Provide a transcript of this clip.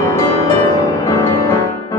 (no speech)